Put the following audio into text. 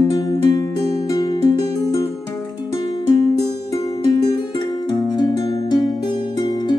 (no speech)